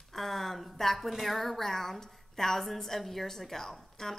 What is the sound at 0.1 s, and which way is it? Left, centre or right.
A woman's voice, centre.